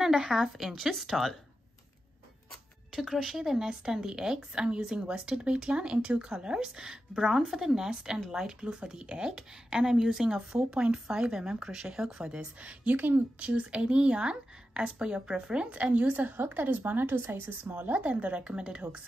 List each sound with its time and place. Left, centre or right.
0.0 s speech: centre
2.9 s a woman's voice: centre
12.5 s a woman's voice: right
13.4 s a woman's voice: right